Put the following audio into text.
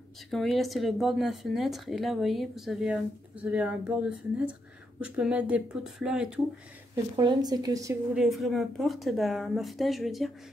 Parce que vous voyez là c'est le bord de ma fenêtre et là vous voyez vous avez un bord de fenêtre où je peux mettre des pots de fleurs et tout. Mais le problème c'est que si vous voulez ouvrir ma porte, bah, ma fenêtre je veux dire,